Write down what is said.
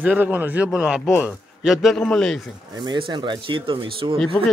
Es reconocido por los apodos. ¿Y a usted cómo le dicen? A mí me dicen Rachito, Misú. ¿Y por qué?